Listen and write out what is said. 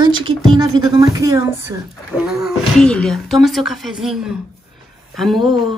Que tem na vida de uma criança. Filha, toma seu cafezinho. Amor.